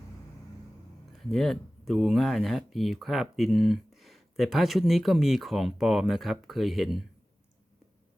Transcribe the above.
อันนี้ดูง่ายนะฮะมีคราบดิน แต่พระชุดนี้ก็มีของปลอมนะครับ เคยเห็น